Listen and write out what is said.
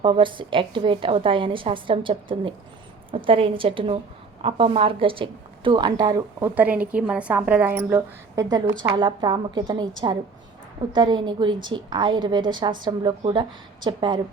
Powers activate అవుతాయని శాస్త్రం చెప్తుంది. ఉత్తరేణి చెట్టును అపమార్గ చెట్టు అంటారు. ఉత్తరేణికి మన సాంప్రదాయంలో పెద్దలు చాలా ప్రాముఖ్యతను ఇచ్చారు. ఉత్తరేణి గురించి ఆయుర్వేద శాస్త్రంలో కూడా చెప్పారు.